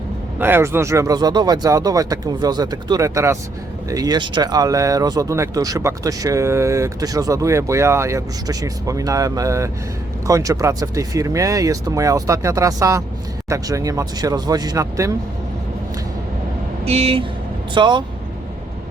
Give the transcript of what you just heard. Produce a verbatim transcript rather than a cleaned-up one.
No ja już zdążyłem rozładować, załadować taką wiozę tekturę teraz jeszcze, ale rozładunek to już chyba ktoś, e, ktoś rozładuje, bo ja, jak już wcześniej wspominałem, e, kończę pracę w tej firmie. Jest to moja ostatnia trasa, także nie ma co się rozwodzić nad tym. I co?